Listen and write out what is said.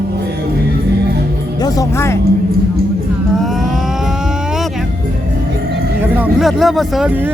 เดี๋ยวส่งให้ ครับ นี่ครับพี่น้องเลือดเริ่มมาเสรี